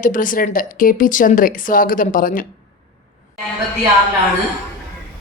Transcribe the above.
President KP Chandri സ്വാഗതം പറഞ്ഞു. 56-ലാണ്.